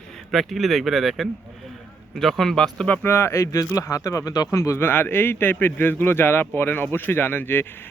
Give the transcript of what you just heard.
Practically দেখবেন, দেখেন যখন বাস্তবে আপনারা এই ড্রেসগুলো হাতে পাবেন তখন বুঝবেন। আর এই টাইপের ড্রেসগুলো যারা পরেন অবশ্যই জানেন যে